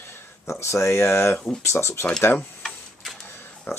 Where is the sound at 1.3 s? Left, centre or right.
Centre.